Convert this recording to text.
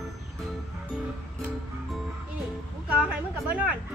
อีนี่ กูเกาให้มึงก็บ่นอน